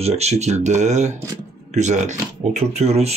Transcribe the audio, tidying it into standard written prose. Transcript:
Şekilde güzel oturtuyoruz.